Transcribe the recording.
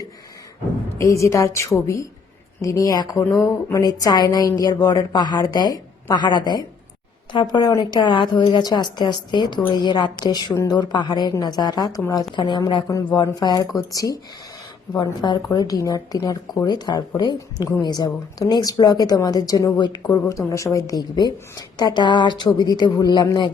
এই যে তার ছবি, যিনি এখনও মানে চায়না ইন্ডিয়ার বর্ডার পাহারা দেয়। তারপরে অনেকটা রাত হয়ে গেছে আস্তে আস্তে। তো এই যে রাত্রের সুন্দর পাহাড়ের নাজারা, তোমরা এখানে আমরা এখন বনফায়ার করছি। বনফায়ার করে ডিনার টিনার করে তারপরে ঘুমিয়ে যাব। তো নেক্সট ব্লগে তোমাদের জন্য ওয়েট করব, তোমরা সবাই দেখবে। টাটা। আর ছবি দিতে ভুললাম না।